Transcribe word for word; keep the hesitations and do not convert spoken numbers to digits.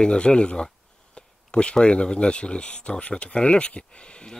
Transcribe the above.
Фаина Железова. Пусть Фаина, вы начали с того, что это королевский. Да.